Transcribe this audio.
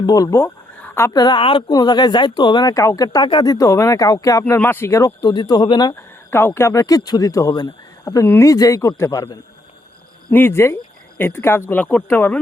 বলবো, আপনারা আর কোনো জায়গায় যাইতে হবে না, কাউকে টাকা দিতে হবে না, কাউকে আপনার মাসিকে রক্ত দিতে হবে না, কাউকে আপনার কিচ্ছু দিতে হবে না। আপনি নিজেই করতে পারবেন, নিজেই এই কাজগুলো করতে পারবেন।